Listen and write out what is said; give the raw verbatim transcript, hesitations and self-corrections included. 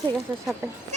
গাছের সাথে।